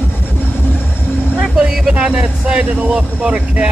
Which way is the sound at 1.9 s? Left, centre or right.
Centre.